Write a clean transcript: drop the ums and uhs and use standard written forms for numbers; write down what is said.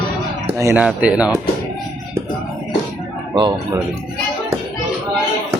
Na hinati na oh. Oh, grabe.